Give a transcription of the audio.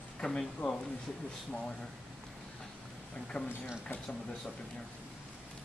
Come in, oh, let me see, this smaller here. I can come in here and cut some of this up in here.